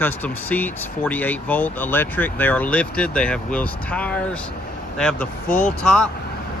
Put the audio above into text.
Custom seats, 48 volt electric. They are lifted. They have wheels, tires. They have the full top.